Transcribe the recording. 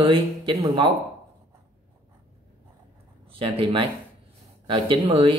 91 cm. Rồi 90.